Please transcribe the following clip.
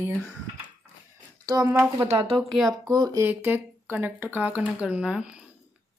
तो अब मैं आपको बताता हूँ कि आपको एक एक कनेक्टर कहाँ कनेक्ट करना है।